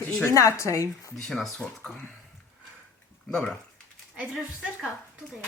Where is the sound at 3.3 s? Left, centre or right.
Centre.